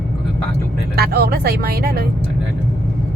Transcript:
ก็คือปลาจุ๊บได้เลย ตัดออกแล้วใส่ไม้ได้เลย ใส่ได้เลย